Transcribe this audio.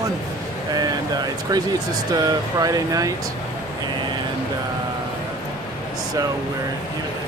And it's crazy. It's just a Friday night, and so we're.